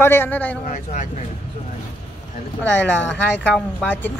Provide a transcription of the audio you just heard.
Coi đi anh ở đây đúng không? Số 2 chỗ này, số 2. Ở đây là 20390.